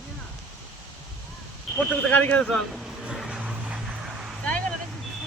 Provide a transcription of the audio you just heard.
করতে করতে গাড়ি খেয়ে চল।